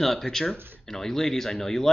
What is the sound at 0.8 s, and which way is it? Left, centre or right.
Speech, centre.